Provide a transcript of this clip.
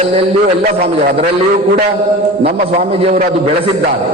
ಅಲ್ಲಿಯೂ ಎಲ್ಲ ಸ್ವಾಮೀಜಿ, ಅದರಲ್ಲಿಯೂ ಕೂಡ ನಮ್ಮ ಸ್ವಾಮೀಜಿಯವರು ಅದು ಬೆಳೆಸಿದ್ದಾರೆ.